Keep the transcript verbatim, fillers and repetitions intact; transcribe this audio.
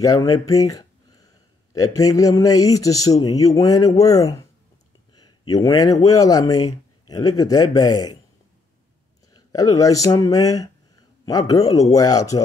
Got on that pink, that pink lemonade Easter suit, and you're wearing it well. You're wearing it well, I mean. And look at that bag. That look like something, man. My girl will wear out to.